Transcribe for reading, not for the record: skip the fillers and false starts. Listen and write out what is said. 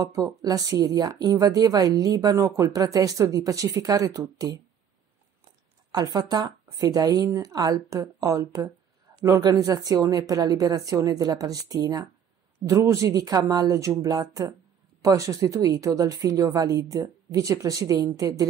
Dopo, la Siria invadeva il Libano col pretesto di pacificare tutti. Al-Fatah, Fedain, Alp, Olp, l'Organizzazione per la Liberazione della Palestina, Drusi di Kamal Jumblat, poi sostituito dal figlio Walid, vicepresidente.